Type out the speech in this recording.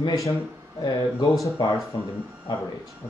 Estimation goes apart from the average.